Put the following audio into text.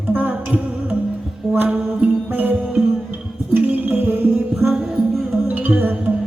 ตัก หวังเป็น ที่พัก